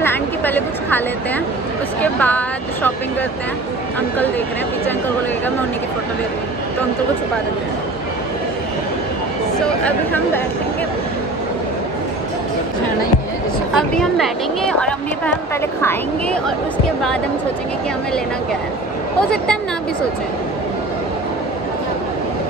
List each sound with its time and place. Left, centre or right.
0.0 s a woman's voice: centre
9.8 s a woman's voice: centre
13.7 s a woman's voice: centre
19.3 s a woman's voice: centre